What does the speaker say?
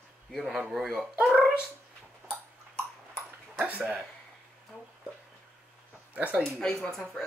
You don't know how to roll your R's? That's sad. Nope. That's how you. I use my tongue for.